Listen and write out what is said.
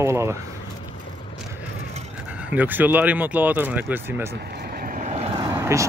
Bo'ladi. Nukus yo'llar remontlab yotir, mana ko'z tegmasin. Hech.